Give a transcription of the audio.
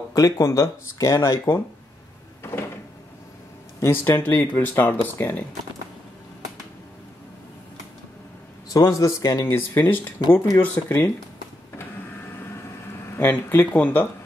Click on the scan icon. Instantly it will start the scanning. So once the scanning is finished, go to your screen and click on the